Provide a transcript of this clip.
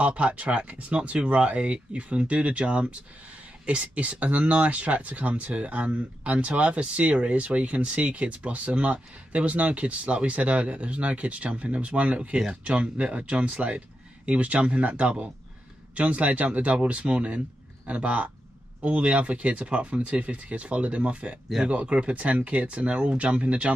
Hardpack track. It's not too rutty. You can do the jumps. It's a nice track to come to, and to have a series where you can see kids blossom. Like, there was no kids, like we said earlier, there was no kids jumping. There was one little kid, John Slade. He was jumping that double. John Slade jumped the double this morning, and about all the other kids apart from the 250 kids followed him off it. Yeah. We've got a group of 10 kids and they're all jumping the jump.